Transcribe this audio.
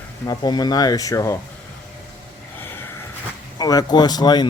Напоминаючого якогось лайна.